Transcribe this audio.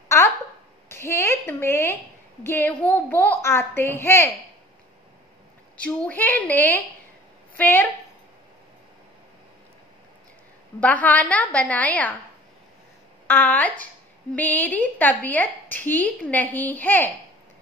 अब खेत में गेहूं बो आते हैं। चूहे ने फिर बहाना बनाया, आज मेरी तबीयत ठीक नहीं है।